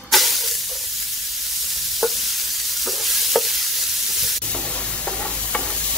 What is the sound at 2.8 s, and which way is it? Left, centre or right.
Stir, centre.